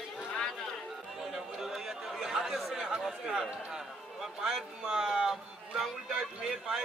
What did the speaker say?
হাতের সঙ্গে হাত, পায়ের বুড়ো আঙুলটা মেয়ের পায়ে।